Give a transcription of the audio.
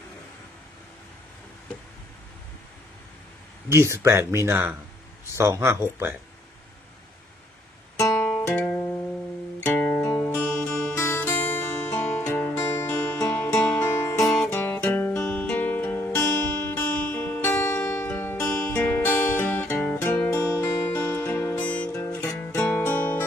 28 มีนา 2568